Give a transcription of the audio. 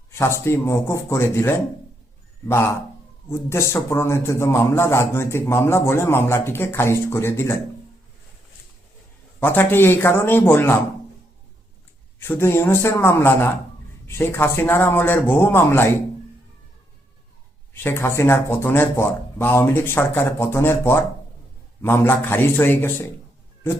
শাস্তি মওকুফ করে দিলেন বা উদ্দেশ্য প্রণোদিত মামলা, রাজনৈতিক মামলা বলে মামলাটিকে খারিজ করে দিলেন। কথাটি এই কারণেই বললাম, শুধু ইউনূসের মামলা না, শেখ হাসিনার আমলের বহু মামলাই শেখ হাসিনার পতনের পর বা আওয়ামী লীগ সরকারের পতনের পর মামলা খারিজ হয়ে গেছে।